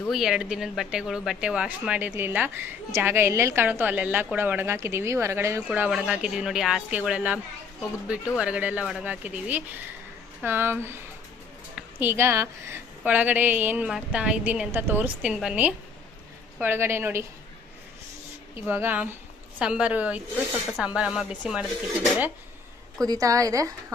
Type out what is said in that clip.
2 ದಿನದ ಬಟ್ಟೆಗಳು, ಬಟ್ಟೆ ವಾಶ್ ಮಾಡಿರಲಿಲ್ಲ. ಜಾಗ ಎಲ್ಲೆಲ್ಲಿ ಕಾಣುತ್ತೋ ಅಲ್ಲೆಲ್ಲ ಕೂಡ ಒಣಗಾಕಿದ್ದೀವಿ. ಹೊರಗಡೆನೂ ಕೂಡ ಒಣಗಾಕಿದ್ದೀವಿ ನೋಡಿ. ಹಾಸಿಗೆಗಳೆಲ್ಲ ಒಗೆದ್ಬಿಟ್ಟು ಹೊರಗಡೆ ಎಲ್ಲ ಒಣಗಾಕಿದ್ದೀವಿ. ಈಗ ಒಳಗಡೆ ಏನು ಮಾಡ್ತಾ ಇದ್ದೀನಿ ಅಂತ ತೋರಿಸ್ತೀನಿ ಬನ್ನಿ. ಒಳಗಡೆ ನೋಡಿ, ಇವಾಗ ಸಾಂಬಾರು ಇತ್ತು, ಸ್ವಲ್ಪ ಸಾಂಬಾರು ಅಮ್ಮ ಬಿಸಿ ಮಾಡೋದಕ್ಕೆ ಇಟ್ಟಿದ್ದಾರೆ, ಕುದೀತಾ ಇದೆ.